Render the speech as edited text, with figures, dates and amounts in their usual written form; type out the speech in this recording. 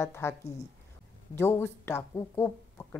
था कि जो उस डाकू को पकड़।